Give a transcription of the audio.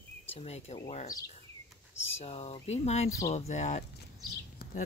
to make it work. So be mindful of that.